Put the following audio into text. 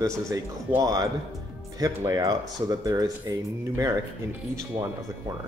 This is a quad pip layout so that there is a numeric in each one of the corners.